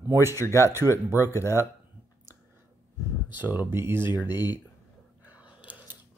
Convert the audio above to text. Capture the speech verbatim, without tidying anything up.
Moisture got to it and broke it up, so it'll be easier to eat.